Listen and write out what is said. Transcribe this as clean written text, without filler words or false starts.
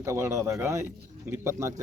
Ward ಆದಾಗ ಒಂದು 24.